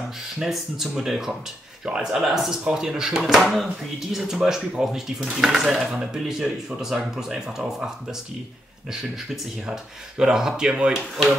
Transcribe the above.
Am schnellsten zum Modell kommt. Ja, als allererstes braucht ihr eine schöne Zange, wie diese zum Beispiel. Braucht nicht die von DW sein, einfach eine billige. Ich würde sagen, bloß einfach darauf achten, dass die eine schöne Spitze hier hat. Ja, da habt ihr euer